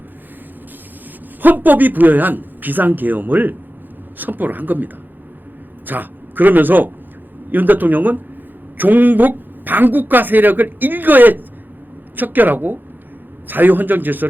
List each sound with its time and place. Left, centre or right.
1.4 s a woman's voice: right